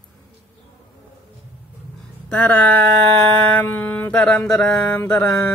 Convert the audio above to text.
Taram, taram, taram, taram.